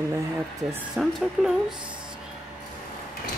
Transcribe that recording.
And I have the Santa Claus.